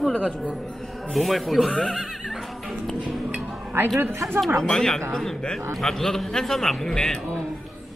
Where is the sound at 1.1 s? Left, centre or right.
Centre.